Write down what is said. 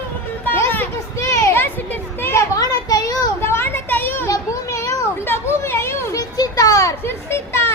இயேசு கிறிஸ்து. இயேசு கிறிஸ்து. இந்த வானத்தையும் இந்த வானத்தையும் இந்த பூமியையும் இந்த பூமியையும் சிருஷ்டித்தார். சிருஷ்டித்தார்.